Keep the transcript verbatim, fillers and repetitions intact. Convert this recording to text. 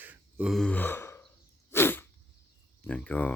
เออ นั่นก็